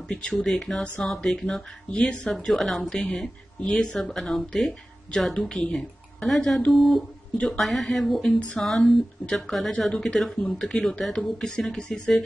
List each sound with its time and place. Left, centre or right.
0.1 s speech: centre
1.9 s speech: left
2.3 s speech: centre
8.4 s speech: left
8.6 s speech: centre